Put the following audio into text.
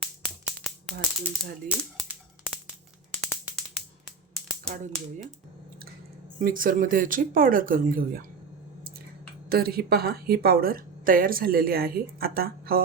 भाजून झाली, काढून घेऊया. मिक्सरमध्ये याची पावडर करून घेऊया. तर ही पहा, ही पावडर तयार झालेली आहे. आता हवा.